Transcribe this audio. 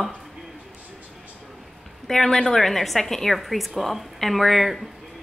Bear and Lyndall are in their second year of preschool, and we're